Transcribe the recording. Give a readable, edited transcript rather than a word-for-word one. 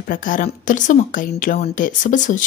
ప్రకారం తులసి మొక్క ఇంట్లో ఉంటే శుభ సూచకం.